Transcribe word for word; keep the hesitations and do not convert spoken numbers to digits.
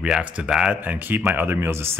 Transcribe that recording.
reacts to that and keep my other meals the same.